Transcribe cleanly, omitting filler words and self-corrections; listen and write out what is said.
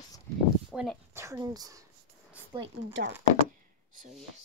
When it turns slightly dark. So yes.